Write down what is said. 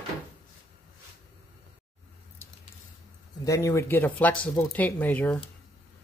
And then you would get a flexible tape measure.